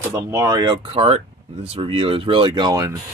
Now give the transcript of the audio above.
For the Mario Kart. This review is really going.